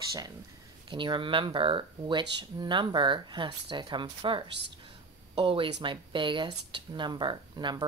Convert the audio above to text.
Can you remember which number has to come first? Always my biggest number, number.